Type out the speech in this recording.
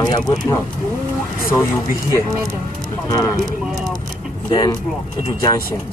We are going no. So you'll be here. Middle. Then to junction.